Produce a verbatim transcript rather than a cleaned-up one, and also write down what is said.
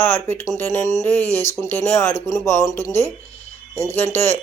ఆడిపెట్టుకుంటేనండి, వేసుకుంటేనే ఆడుకుని బాగుంటుంది. ఎందుకంటే.